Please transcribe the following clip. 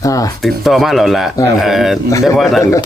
ติดต่อมาแล้วล่ะ แต่ว่านั่น